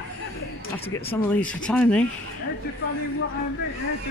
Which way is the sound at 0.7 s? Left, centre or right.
Centre.